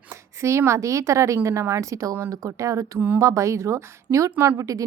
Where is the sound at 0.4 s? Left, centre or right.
Right.